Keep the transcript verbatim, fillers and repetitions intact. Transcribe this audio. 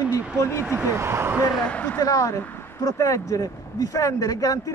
Quindi politiche per tutelare, proteggere, difendere e garantire.